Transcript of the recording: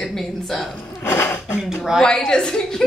It means, I mean, dry. White is.